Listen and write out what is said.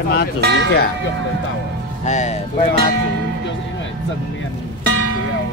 妈祖一下，用得到了。哎，拜妈祖，就是因为正面不要。